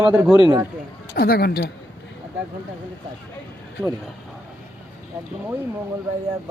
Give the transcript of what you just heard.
আমাদের ঘুরে নেন। আধা ঘন্টা। আধা ঘন্টা হলে 400। একদম ওই মঙ্গলবার।